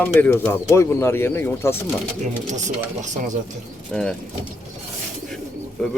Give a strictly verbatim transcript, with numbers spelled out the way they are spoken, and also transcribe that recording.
Veriyoruz abi. Koy bunları yerine, yumurtası mı var? Yumurtası var baksana zaten. Evet. Öbür